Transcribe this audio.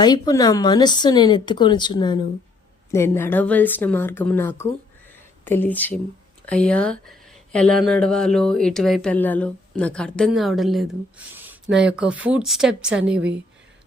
వైపు నా మనస్సు నేను ఎత్తుకొనుచున్నాను, నేను నడవలసిన మార్గము నాకు తెలియచేయము. అయ్యా, ఎలా నడవాలో, ఎటువైపు వెళ్ళాలో నాకు అర్థం కావడం లేదు. నా యొక్క ఫుట్ స్టెప్స్ అనేవి